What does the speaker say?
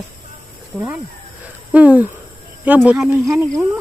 Tulan. Yabot. Hani-hani mo.